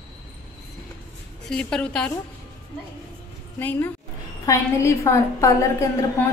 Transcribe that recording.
Sleeper उतारूं? नहीं ना। Finally parlour के अंदर पहुंच।